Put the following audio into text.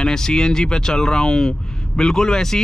मैंने CNG पे चल रहा हूँ, बिल्कुल वैसी।